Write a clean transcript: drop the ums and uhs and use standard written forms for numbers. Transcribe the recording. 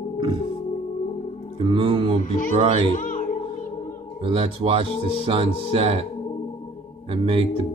The moon will be bright, but let's watch the sun set and make the